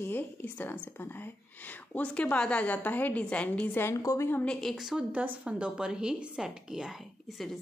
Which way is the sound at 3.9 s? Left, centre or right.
Left.